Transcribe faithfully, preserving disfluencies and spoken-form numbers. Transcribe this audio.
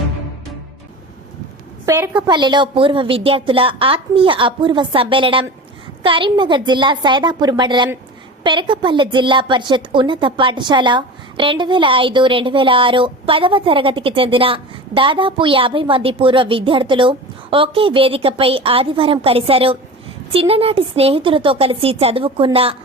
పెరకపల్లిలో పూర్వ విద్యార్థుల ఆత్మీయ అపూర్వ సమ్మేళనం. కరీంనగర్ జిల్లా సైదాపూర్ మండలం పెరకపల్లి జిల్లా పరిషత్ ఉన్నత పాఠశాల రెండు వేల ఐదు రెండు వేల ఆరు పదవ తరగతికి చెందిన దాదాపు యాభై మంది పూర్వ విద్యార్థులు ఒకే వేదికపై ఆదివారం కలిశారు. చిన్ననాటి స్నేహితులతో కలిసి చదువుకున్న.